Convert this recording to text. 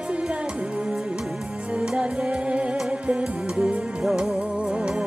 ひらにつなげてみるの。